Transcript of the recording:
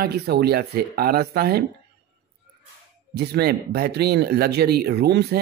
की सहूलियात से आरास्ता है, जिसमें बेहतरीन लग्जरी रूम्स हैं।